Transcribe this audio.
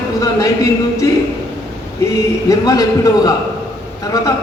2019 నుంచి ఈ నిర్మల్ ఎంపీడీఓగా, తర్వాత.